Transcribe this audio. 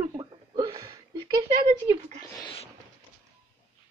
Из коленочки показывай.